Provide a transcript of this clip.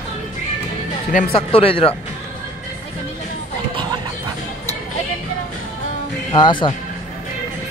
Sinem sakto de dira. Ay, kanina lang ako. Ay, kanina lang. Ah, asa?